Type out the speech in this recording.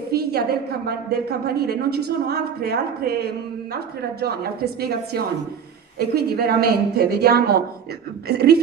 Figlia del campanile, non ci sono altre ragioni, altre spiegazioni. E quindi veramente vediamo,